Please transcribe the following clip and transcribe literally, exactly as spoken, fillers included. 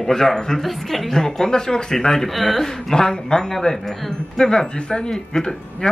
こじゃん。確かに。でもこんな小学生いないけどね、うん、ま、漫画だよね。うん、でまあ実際に具体